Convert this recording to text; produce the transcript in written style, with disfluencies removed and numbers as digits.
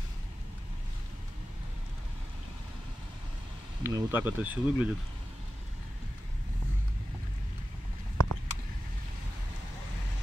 Вот так это все выглядит.